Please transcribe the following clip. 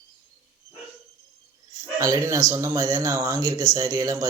Already நான் சொன்ன மாதிரி தான் நான் வாங்கியிருக்க சாரியெல்லாம்.